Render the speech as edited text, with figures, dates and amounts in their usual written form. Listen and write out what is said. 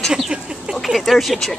Okay, there's your chicken.